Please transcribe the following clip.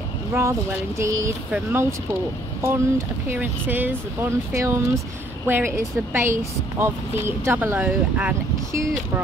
Rather well indeed, from multiple Bond appearances, the Bond films, where it is the base of the 00 and Q.